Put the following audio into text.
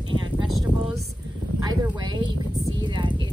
and vegetables. Either way, you can see that it